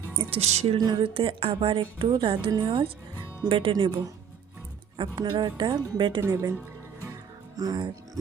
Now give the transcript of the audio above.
একটু শিলনোড়াতে আবার একটু রাঁধুনি বেটে নেব। আপনারাও এটা বেটে নেবেন। আর।